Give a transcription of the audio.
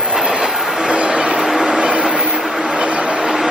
(no speech)